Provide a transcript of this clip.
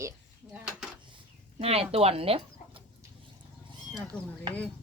ง่ายต่วนเด้ น่าทุ่งเลย